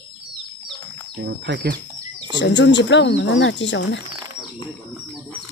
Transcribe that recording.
Thaij kiag. Sawv ntsuj ntsis plaub no na, tsis zaum na.